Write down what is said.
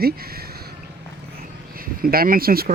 ఇది డైమెన్షన్స్ కూడా.